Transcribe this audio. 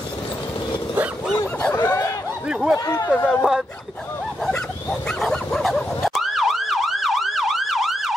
Hijo de puta, esa guate.